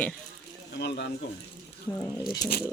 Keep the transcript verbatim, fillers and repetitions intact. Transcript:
আমার রান কম। হ্যাঁ, এটা সুন্দর।